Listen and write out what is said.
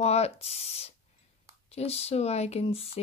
Watts, just so I can see.